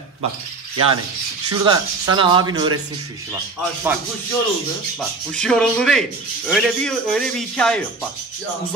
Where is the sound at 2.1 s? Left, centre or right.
Centre.